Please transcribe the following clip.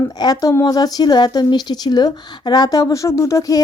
এত মজা ছিল, এত মিষ্টি ছিল। রাতে অবশ্য দুটো খেয়ে।